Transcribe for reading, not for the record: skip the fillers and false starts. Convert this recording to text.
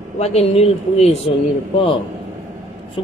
Ou pa gen nul rezon nul part.